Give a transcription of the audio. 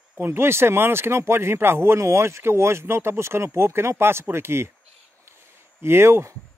Com 2 semanas que não pode vir para a rua no ônibus, porque o ônibus não está buscando o povo, porque não passa por aqui. E eu